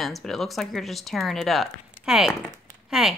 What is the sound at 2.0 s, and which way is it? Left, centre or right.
Speech, centre.